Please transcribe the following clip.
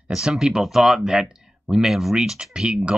That some people thought that we may have reached peak